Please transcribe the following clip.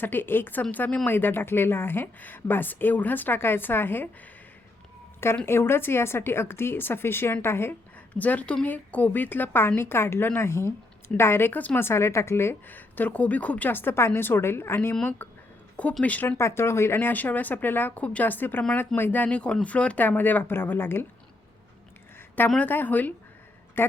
एक चमचा मी मैदा टाकलेला आहे. बस एवढंच टाकायचं आहे, कारण एवढंच यासाठी अगदी सफिशियंट आहे. जर तुम्ही कोबीतलं पाणी काढलं नाही, डायरेक्टच मसाले टाकले तर कोबी खूप जास्त पाणी सोडेल आणि मग खूप मिश्रण पातळ होईल आणि अशा वेळेस आपल्याला खूप जास्त प्रमाणात मैदा आणि कॉर्नफ्लोअर त्यामध्ये वापरावं लागेल. त्यामुळे काय होईल, त्यात